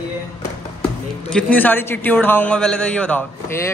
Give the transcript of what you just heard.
कितनी सारी चिट्ठी उठाऊंगा पहले तो ये बताओ।